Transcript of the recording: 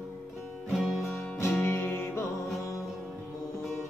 জীবন।